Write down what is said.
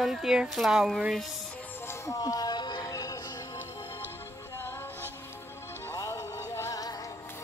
Volunteer flowers.